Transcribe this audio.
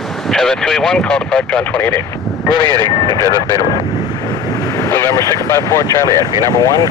Desert 281, call departure on 28. 28, Desert 281. November 654 Charlie, XP number 1,